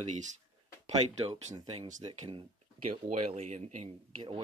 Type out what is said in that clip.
These pipe dopes and things that can get oily and get oil.